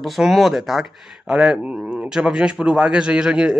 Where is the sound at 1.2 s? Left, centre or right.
Centre.